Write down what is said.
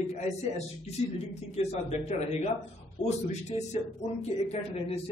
एक ऐसे किसी लिविंग थिंग के साथ बैक्टीरिया रहेगा, उस रिश्ते से, उनके इकट्ठे रहने से।